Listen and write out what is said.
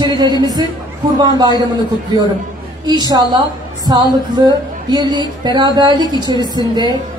Hemşehrilerimizin Kurban Bayramı'nı kutluyorum. İnşallah sağlıklı, birlik, beraberlik içerisinde.